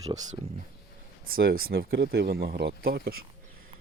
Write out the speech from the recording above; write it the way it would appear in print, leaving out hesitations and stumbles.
Вже сумно. Це ось невкритий виноград також.